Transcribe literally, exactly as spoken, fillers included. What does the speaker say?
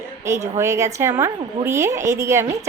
এই যে হয়ে গেছে আমার, ঘুরিয়ে এইদিকে আমি।